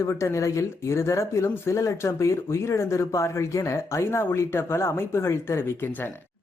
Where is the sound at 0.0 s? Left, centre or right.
Left.